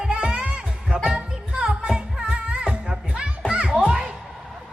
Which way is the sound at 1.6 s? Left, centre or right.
Right.